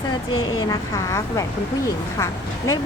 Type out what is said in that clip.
เจอ GIA นะคะแหวนคุณผู้หญิงค่ะเลข